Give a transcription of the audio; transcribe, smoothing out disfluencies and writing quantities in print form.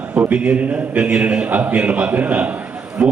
ಬಿನ್ನೇರಿನ ಗಣ್ಯರನ ಆತ್ಮೀಯರನ ಮಾತ್ರ.